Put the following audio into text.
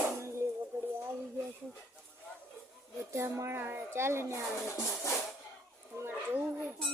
Finally વગડી આવી ગયા છે. બધા માણસ ચાલીને આવે છે. તમારે જોવું છે?